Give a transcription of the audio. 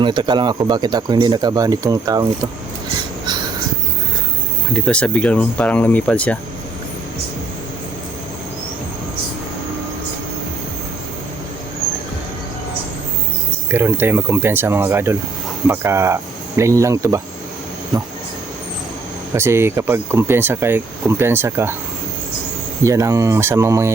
Nagtaka lang ako bakit ako hindi nakabahan itong taong ito. Dito sa biglang parang lumipad siya. Pero hindi tayo magkumpiyansa, mga kadol. Baka lain lang to ba? No? Kasi kapag kumpiyansa ka, yan ang masamang mangyayari.